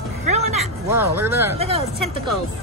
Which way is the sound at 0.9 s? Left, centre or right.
Centre.